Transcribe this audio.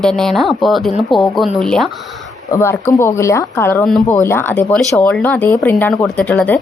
തന്നെയാണ്. അപ്പോൾ ഇതിന്ന് പോകുമൊന്നുമില്ല, വർക്കും പോകില്ല, കളറൊന്നും പോകില്ല. അതേപോലെ ഷോളിനും അതേ പ്രിന്റാണ് കൊടുത്തിട്ടുള്ളത്.